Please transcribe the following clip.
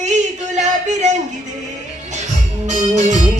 ಗುಲಾಬಿ ರಂಗಿದೆ.